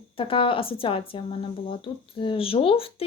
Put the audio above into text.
Така асоціація в мене була. Тут жовтий.